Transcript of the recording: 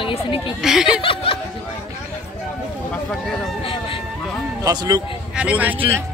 First look, শুভ দৃষ্টি।